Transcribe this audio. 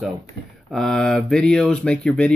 So videos, make your videos.